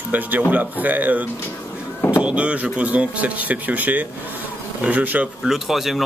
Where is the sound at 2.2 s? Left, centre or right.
Centre.